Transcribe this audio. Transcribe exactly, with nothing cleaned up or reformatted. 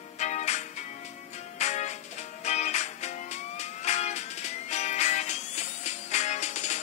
(no speech)